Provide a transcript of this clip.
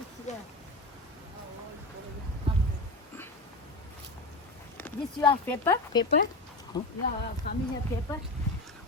Here. This you are paper? Paper? Huh? You are coming here paper?